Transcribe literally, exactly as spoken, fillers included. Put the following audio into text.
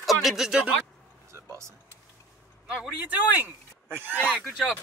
Is it Boston? No, what are you doing? Yeah, good job.